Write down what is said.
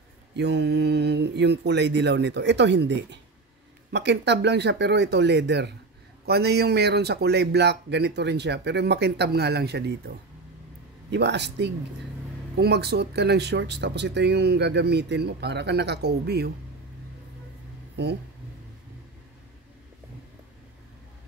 Yung kulay dilaw nito. Ito hindi. Makintab lang siya pero ito leather. Kung ano yung meron sa kulay black, ganito rin siya. Pero makintab nga lang siya dito. Diba astig? Kung magsuot ka ng shorts tapos ito yung gagamitin mo, para ka naka-Kobe, oh. Oh.